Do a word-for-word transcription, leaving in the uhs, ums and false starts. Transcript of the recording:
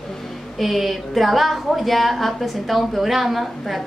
Eh, Trabajo ya ha presentado un programa para